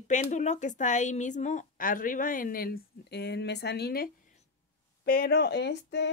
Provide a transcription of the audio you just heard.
Péndulo que está ahí mismo arriba en el mezanine, pero este